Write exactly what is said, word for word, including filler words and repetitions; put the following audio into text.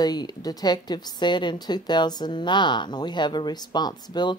The detective said in two thousand nine, "We have a responsibility.